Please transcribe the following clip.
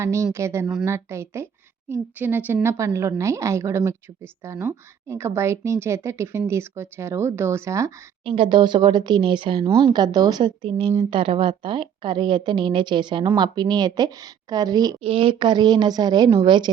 పని ఇంకేదైనా ఉన్నట్టయితే చిన్న చిన్న పనులు ఉన్నాయి, అవి కూడా మీకు చూపిస్తాను. ఇంకా బయట నుంచి అయితే టిఫిన్ తీసుకొచ్చారు, దోశ. ఇంకా దోశ కూడా తినేసాను. ఇంకా దోశ తినిన తర్వాత కర్రీ అయితే నేనే చేశాను. మా పిన్ని అయితే కర్రీ ఏ కర్రీ అయినా సరే నువ్వే.